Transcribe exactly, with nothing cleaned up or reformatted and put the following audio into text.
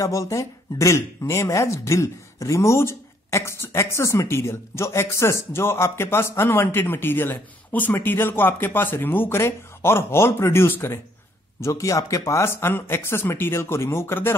क्या बोलते हैं? Drill, name as drill. Remove excess material, जो एक्सेस, जो आपके पास अनवांटेड मटेरियल है उस मटेरियल को आपके पास रिमूव करे और होल प्रोड्यूस करे, जो कि आपके पास अन एक्सेस मटेरियल को रिमूव कर दे।